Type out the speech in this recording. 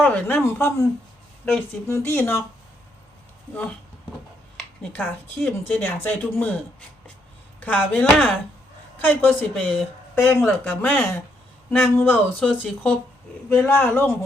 ไปนำเพราะมันได้10 นาทีเนาะ เนาะ นี่ค่ะครีมเจ๊แดงใส่ทุกมื้อ ค่ะเวลาใครก็สิไปแต่งแล้วก็มา นั่งเว้าซั่วสิครบเวลาลง